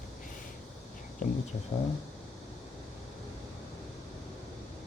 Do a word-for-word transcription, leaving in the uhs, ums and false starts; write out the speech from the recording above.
살짝 묻혀서.